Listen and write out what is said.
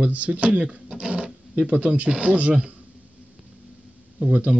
Этот светильник, и потом чуть позже в этом.